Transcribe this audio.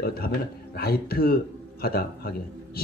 하면은 라이트하다 하게.